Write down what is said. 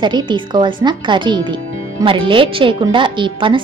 తీసుకోవాల్సిన కర్రీ ఇది. మరి లేట్ చేయకుండా ఈ పనస